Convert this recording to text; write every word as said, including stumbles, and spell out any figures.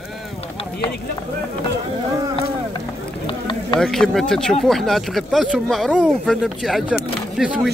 كما تتشوفوا حنا هاد الغطاس ومعروف أنا بشي حاجة اللي.